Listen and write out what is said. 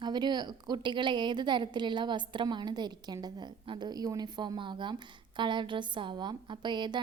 അവർ കുട്ടികൾ ഏത് തരത്തിലുള്ള വസ്ത്രമാണ് ധരിക്കേണ്ടത്? അത് യൂണിഫോം ആകാം, കളർ ഡ്രസ്സാവാം. അപ്പോൾ ഏതാണ്?